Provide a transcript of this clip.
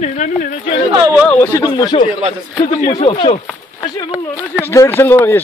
هو شد امو، شوف شد امو، شوف شوف. داير رجل.